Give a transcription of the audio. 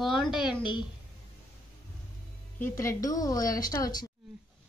బాగుంటాయండి. ఈ thread extra వచ్చింది.